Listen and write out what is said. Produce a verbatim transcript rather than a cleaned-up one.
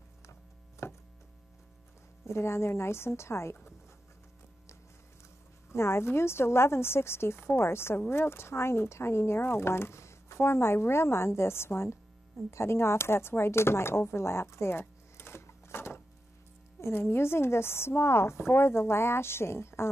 Get it on there nice and tight. Now I've used eleven sixty-four, so real tiny, tiny narrow one for my rim on this one. I'm cutting off, that's where I did my overlap there. And I'm using this small for the lashing. Um,